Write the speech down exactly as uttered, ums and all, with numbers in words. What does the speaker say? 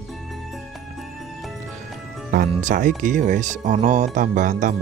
Lan saiki wis ana tambahan-tambahan.